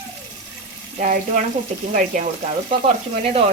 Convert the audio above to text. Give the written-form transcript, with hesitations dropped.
ഇതായിട്ട് വേണം കുട്ടിക്കും കഴിക്കാൻ കൊടുക്കാൻ. ഇപ്പോൾ കുറച്ച് മുന്നേ ദോശ.